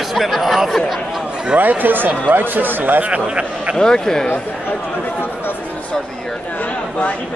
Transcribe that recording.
It's been awful. Riotous and righteous laughter. Okay. Start of the year.